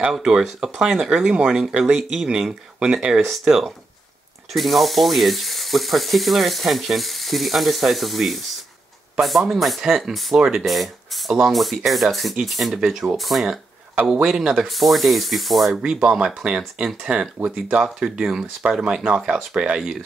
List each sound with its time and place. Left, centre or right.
0.1 s speech: centre
4.5 s ratchet: centre
14.2 s speech: centre
14.7 s ratchet: centre
15.8 s speech: centre